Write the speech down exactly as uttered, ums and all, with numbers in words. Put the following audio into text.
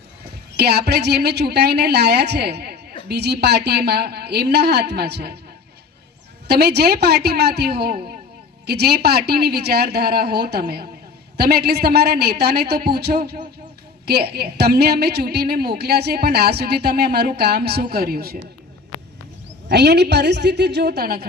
કે આપણે જેમને ચૂંટાઈને લાયા છે બીજી પાર્ટીમાં, એમના હાથમાં છે. તમે જે પાર્ટીમાંથી હો કે જે પાર્ટીની વિચારધારા હો, તમે તમે એટલીસ્ટ તમારા નેતાને તો પૂછો કે તમને અમે ચૂંટીને મોકલ્યા છે, પણ આ સુધી તમે અમારું કામ શું કર્યું છે? અહીંયાની પરિસ્થિતિ જો તણખ.